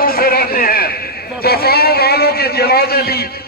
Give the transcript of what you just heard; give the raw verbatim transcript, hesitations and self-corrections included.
से रहते हैं। जफाओं वालों के जनाजे भी।